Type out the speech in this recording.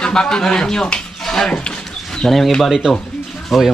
Sana yung iba dito. Oh, yung